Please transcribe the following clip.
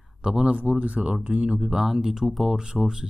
طب أنا في بوردة الاردوينو بيبقى عندي two power sources.